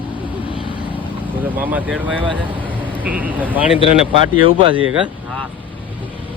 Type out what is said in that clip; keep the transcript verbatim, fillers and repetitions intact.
તો મામા તેડવા આવ્યા છે. પાણીધરાને પાટીએ ઊભા છીએ કા? હા.